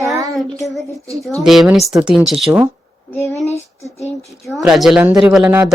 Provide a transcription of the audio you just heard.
రొట్టె విరుచుచు, దేవుని స్తుతించుచు, దేవుని స్తుతించుచు, ప్రజలందరి వలన.